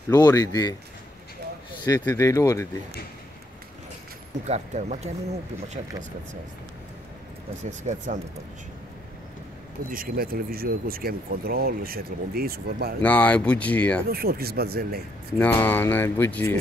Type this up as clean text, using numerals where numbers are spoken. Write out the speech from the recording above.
Luridi. Siete dei luridi. Un cartello, ma chiamano più, ma certo sto scherzando. Ma stai scherzando poi. Poi dici che metto le visioni così chiami il controllo, c'è il mondo, formale. No, è bugia. Non so che sbarzellette. No, no, è bugia.